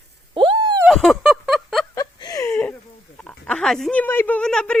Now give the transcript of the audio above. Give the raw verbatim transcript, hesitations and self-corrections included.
О! Ага, знімай, бо вона.